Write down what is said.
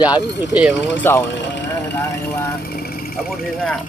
ยาพี่สุเทพเมื่อเช้านี่ เออได้ว่า ถ้าพูดถึงอ่ะ